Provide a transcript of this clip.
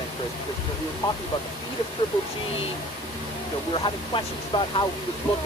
Chris, because we were talking about the feet of Triple G. We were having questions about how he was looking.